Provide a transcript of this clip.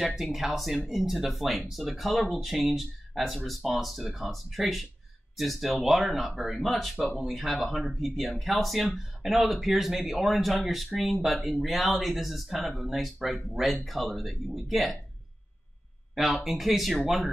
Injecting calcium into the flame. So the color will change as a response to the concentration. Distilled water, not very much, but when we have 100 ppm calcium, I know it appears maybe orange on your screen, but in reality, this is kind of a nice bright red color that you would get. Now, in case you're wondering,